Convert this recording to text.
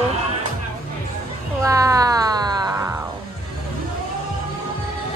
Wow.